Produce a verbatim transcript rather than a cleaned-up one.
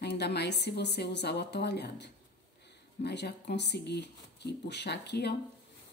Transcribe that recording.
Ainda mais se você usar o atoalhado. Mas já consegui aqui puxar aqui, ó.